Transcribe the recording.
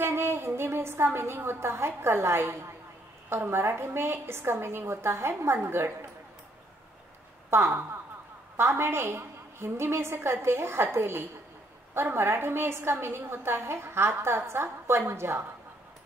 यानी हिंदी में इसका मीनिंग होता है कलाई और मराठी में इसका मीनिंग होता है मनगट। पाम, पाम यानी हिंदी में इसे कहते हैं हथेली और मराठी में इसका मीनिंग होता है हाताचा पंजा।